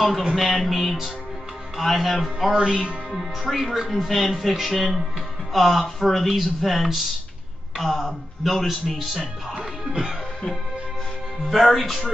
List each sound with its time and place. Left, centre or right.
0.4 s speech: centre
2.5 s speech: right
3.1 s speech: centre
9.6 s music: centre
11.5 s speech: centre